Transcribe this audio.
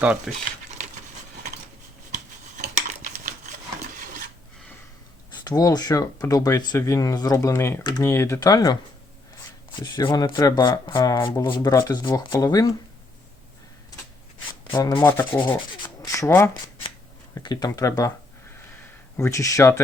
Ствол, що подобається, він зроблений однією деталлю. Тобто його не треба було збирати з двох половин. То нема такого шва, який там треба вичищати.